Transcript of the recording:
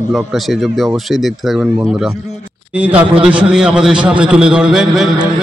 ব্লগটা শেষ অবধি অবশ্যই দেখতে থাকবেন বন্ধুরা। তার প্রদর্শনী আমাদের সামনে তুলে ধরবেন।